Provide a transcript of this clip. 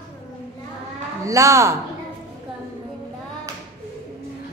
ला।